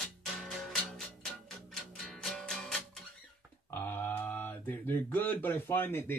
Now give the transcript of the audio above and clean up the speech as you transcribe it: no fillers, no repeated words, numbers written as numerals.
They're good, but I find that